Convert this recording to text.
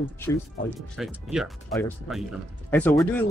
Shoes? All yours. Hey, yeah. All yours. Hey, so we're doing.